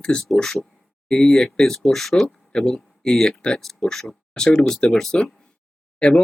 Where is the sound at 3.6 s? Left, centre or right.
Centre.